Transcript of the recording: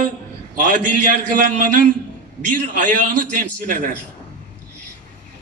Adil yargılanmanın bir ayağını temsil eder.